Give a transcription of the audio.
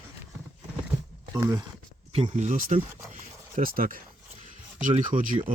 Mamy piękny dostęp. Teraz tak, jeżeli chodzi o